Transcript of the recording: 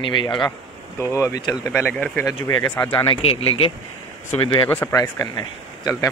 नहीं भैया का। तो अभी चलते पहले घर, फिर अज्जू भैया के साथ जाना है केक लेके, सुमित भैया को सरप्राइज़ करना है। चलते हैं।